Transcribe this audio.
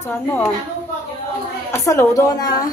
Chuan maw a sa lo dawn a.